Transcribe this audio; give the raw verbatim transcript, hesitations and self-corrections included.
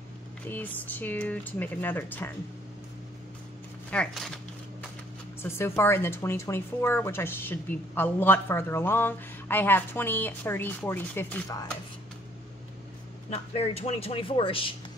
These two to make another ten. All right. So, so far in the twenty twenty-four, which I should be a lot farther along, I have twenty, thirty, forty, fifty-five. Not very twenty twenty-four-ish.